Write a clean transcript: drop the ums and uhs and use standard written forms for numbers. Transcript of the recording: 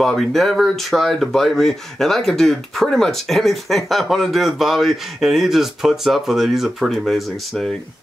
Bobby never tried to bite me, and I can do pretty much anything I want to do with Bobby, and he just puts up with it. He's a pretty amazing snake.